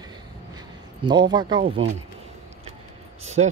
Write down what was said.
Nova Galvão.